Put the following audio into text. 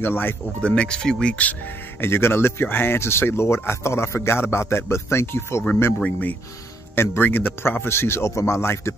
Your life over the next few weeks, and you're going to lift your hands and say, Lord, I thought I forgot about that, but thank you for remembering me and bringing the prophecies over my life to